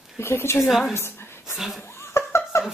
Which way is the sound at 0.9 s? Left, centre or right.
Left.